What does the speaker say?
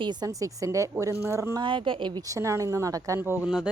Season 6-ന്റെ ഒരു നിർണായക എവിക്ഷനാണ് ഇന്ന് നടക്കാൻ പോകുന്നത്.